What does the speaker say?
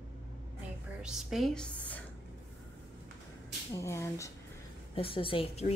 Neighbor's space. And this is a 3